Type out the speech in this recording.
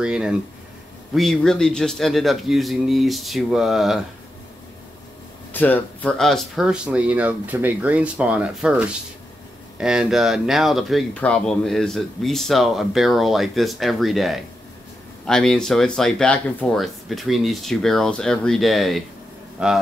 And we really just ended up using these for us personally, you know, to make Greenspond at first. And now the big problem is that we sell a barrel like this every day. I mean, so it's like back and forth between these two barrels every day.